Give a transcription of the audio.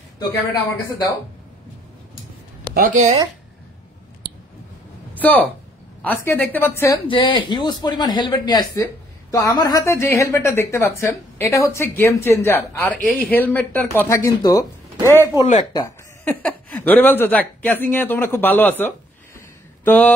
তো ক্যামেরাটা আমার কাছে দাও। ওকে, সো আজকে দেখতে পাচ্ছেন যে হিউজ পরিমাণ হেলমেট নিয়ে আসছে। তো আমার হাতে যে হেলমেটটা দেখতে পাচ্ছেন এটা হচ্ছে গেম চেঞ্জার। আর এই হেলমেটটার কথা কিন্তু এই পড়লো একটা ধরে ফেলছো, যাক ক্যাচিং এ তোমরা খুব ভালো আছো। তো।